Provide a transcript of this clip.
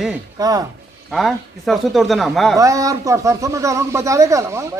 का? हाँ, कि सरसों तोड़ देना हमार। बा यार, तोर सरसों में गल कि बाजारे गल?